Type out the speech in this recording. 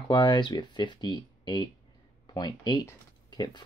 Clockwise, we have 58.8. Kip.